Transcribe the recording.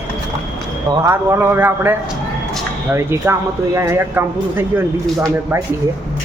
તો સારું, હાલો હવે આપણે હવે જે કામ હતું એ અહીંયા એક કામ પૂરું થઈ ગયું ને બીજું કામ એક બાકી છે.